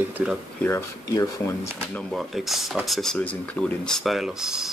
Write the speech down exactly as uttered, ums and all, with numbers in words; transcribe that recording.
With a pair of earphones and a number of accessories including stylus.